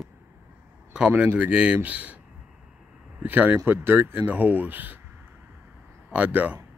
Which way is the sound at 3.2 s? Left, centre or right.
Right.